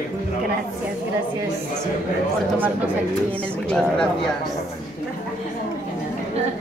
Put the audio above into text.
Gracias, gracias por tomarnos aquí en el video. Gracias.